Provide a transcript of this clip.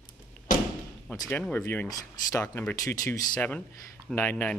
Once again, we're viewing stock number 227995.